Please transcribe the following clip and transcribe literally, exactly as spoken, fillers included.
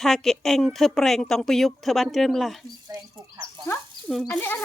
ถ้าเกเองเธอแปลงตองประยุบเธอบ้านเจริญล่ะ แปลงปลูกผักบอก อืม อันนี้